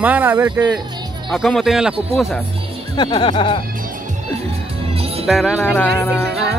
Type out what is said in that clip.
A ver a cómo tienen las pupusas.